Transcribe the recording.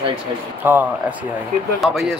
हाँ ऐसे ही आएगा। हाँ भैया।